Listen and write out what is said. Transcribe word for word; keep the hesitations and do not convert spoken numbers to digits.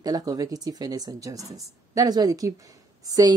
The lack of equity, fairness, and justice. That is why they keep saying.